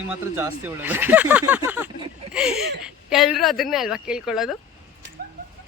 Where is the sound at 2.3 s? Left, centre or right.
Centre.